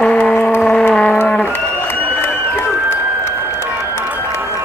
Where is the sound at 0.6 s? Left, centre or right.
Centre.